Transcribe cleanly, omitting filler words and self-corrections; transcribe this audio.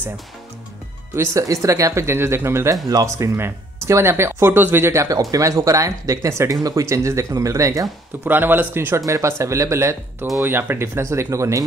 तो इस तरह के यहाँ पे चेंजेस देखने को मिल रहे हैं लॉक स्क्रीन में। उसके बाद यहाँ पे फोटोज विजेट यहाँ पे ऑप्टिमाइज होकर आए, देखते हैं सेटिंग्स में कोई चेंजेस देखने को मिल रहे हैं क्या। तो पुराने वाला स्क्रीनशॉट मेरे पास अवेलेबल है, तो यहाँ पे डिफरेंस तो देखने को नहीं।